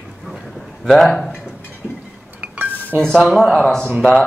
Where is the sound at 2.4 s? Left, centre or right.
Right.